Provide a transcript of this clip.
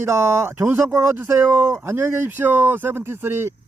좋은 성과 가주세요. 안녕히 계십시오. 73.